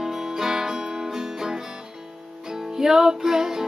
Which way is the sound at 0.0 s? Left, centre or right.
Centre.